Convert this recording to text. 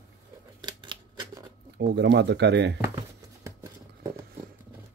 O grămadă care